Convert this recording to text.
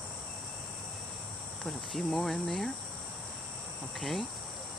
Put a few more in there. Okay.